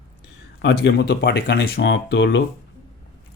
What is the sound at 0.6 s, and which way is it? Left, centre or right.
Speech, left.